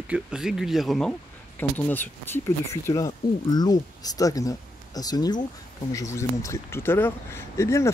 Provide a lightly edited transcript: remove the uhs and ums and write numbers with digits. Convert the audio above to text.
Que régulièrement, quand on a ce type de fuite-là où l'eau stagne à ce niveau, comme je vous ai montré tout à l'heure, eh bien la